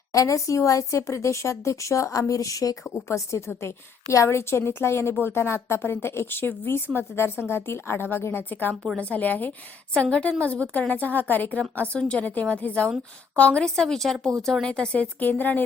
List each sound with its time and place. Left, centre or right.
0.1 s speech: left
2.9 s a woman's voice: left
9.0 s a woman's voice: left
13.7 s a woman's voice: centre
14.7 s a woman's voice: centre
15.2 s a woman's voice: left